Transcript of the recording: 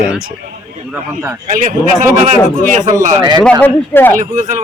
আনছে। জোড়া 50 টাকা।